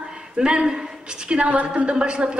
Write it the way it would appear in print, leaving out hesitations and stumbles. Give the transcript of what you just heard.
مەن كىچىككىنە ۋاقتىمدىن باشلاپ.